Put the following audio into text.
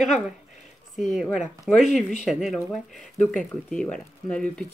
Grave. C'est, voilà. Moi, j'ai vu Chanel en vrai. Donc, à côté, voilà. On a le petit.